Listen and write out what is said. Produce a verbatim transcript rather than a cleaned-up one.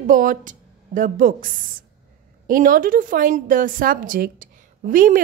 Bought the books. In order to find the subject, we may